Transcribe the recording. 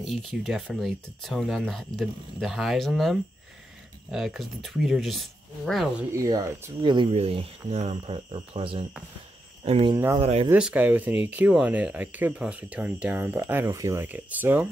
EQ definitely to tone down the highs on them, because the tweeter just rattles your ear out. It's really, really not unpleasant. I mean, now that I have this guy with an EQ on it, I could possibly tone it down, but I don't feel like it. So,